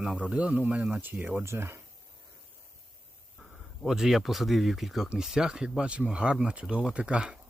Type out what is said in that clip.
Вона вродила, ну, у мене наче є. Отже, я посадив її в кількох місцях, як бачимо, гарна, чудова така.